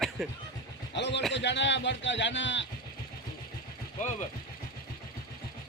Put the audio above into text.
હાલો બાળકો જાના, બાળકા જાના. બરોબર.